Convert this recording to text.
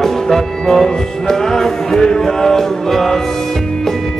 Tak można, pytam was.